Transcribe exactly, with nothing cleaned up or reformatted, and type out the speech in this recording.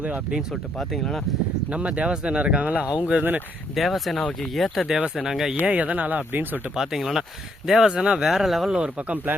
அப்படின்னு சொல்லிட்டு பார்த்தீங்கன்னா நம்ம தேவசேனா இருக்காங்களா, அவங்க வந்து தேவசேனாவுக்கு ஏற்ற தேவசேனாங்க. ஏன் எதனால் அப்படின்னு சொல்லிட்டு பார்த்தீங்கன்னா தேவசேனா வேறு லெவலில் ஒரு பக்கம் பிளான்.